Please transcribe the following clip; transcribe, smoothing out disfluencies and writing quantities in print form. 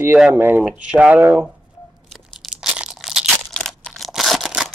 Manny Machado.